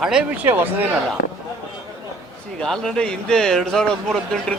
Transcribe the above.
ಹಳೆ ವಿಷಯ ಹೊಸದೇನಲ್ಲ. ಈಗ ಆಲ್ರೆಡಿ ಹಿಂದೆ 2013-18ರಿಂದ.